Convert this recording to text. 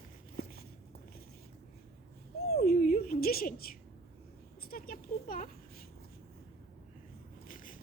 Ujujuj, 10. Ostatnia próba.